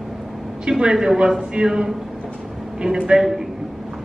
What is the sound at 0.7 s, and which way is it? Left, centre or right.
Speech, right.